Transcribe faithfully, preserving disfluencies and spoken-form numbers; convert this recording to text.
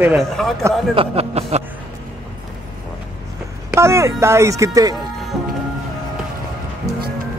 लेना है। हाँ करा लेना। अरे नाइस, कितने?